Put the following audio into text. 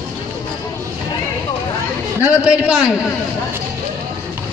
Number 25.